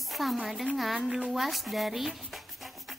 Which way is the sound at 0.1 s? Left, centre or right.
Centre.